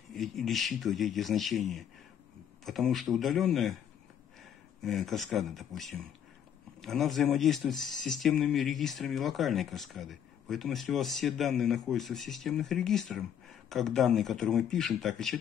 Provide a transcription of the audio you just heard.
или считывать эти значения, потому что удаленная каскада, допустим, она взаимодействует с системными регистрами локальной каскады. Поэтому, если у вас все данные находятся в системных регистрах, как данные, которые мы пишем, так и читаем,